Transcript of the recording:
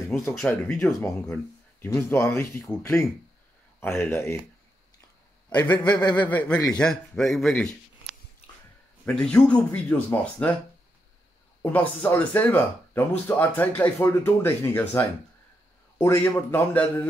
Ich muss doch gescheite Videos machen können. Die müssen doch auch richtig gut klingen. Alter, ey. Ey, wirklich, hä? Wirklich. Wenn du YouTube-Videos machst, ne? Und machst das alles selber, dann musst du auch zeitgleich voll der Tontechniker sein. Oder jemanden haben, der